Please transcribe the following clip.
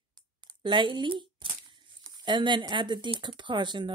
lightly, and then add the decoupage in the